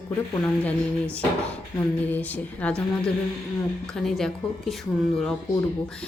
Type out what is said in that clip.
করে প্রণাম জানিয়ে নিয়েছি মন্দিরে এসে। রাধা মাধবের মুখখানি দেখো কি সুন্দর, অপূর্ব।